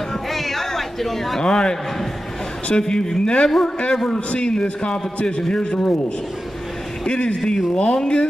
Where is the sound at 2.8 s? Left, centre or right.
Left.